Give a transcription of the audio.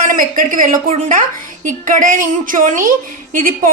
మనం ఎక్కడికి వెళ్ళకుండా ఇక్కడే నించొని ఇది.